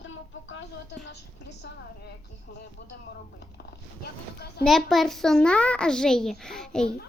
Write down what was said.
Будемо показувати наших персонажів, яких ми будемо робити. Я буду казати Не персонажей.